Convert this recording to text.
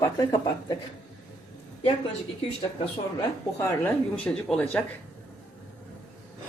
Kapakla kapattık. Yaklaşık 2-3 dakika sonra buharla yumuşacık olacak.